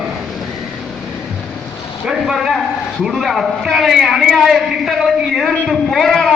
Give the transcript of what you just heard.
யோசிச்சு பாருங்க, சுடுக அத்தனை அநியாய திட்டங்களுக்கு எதிர்த்து போராட.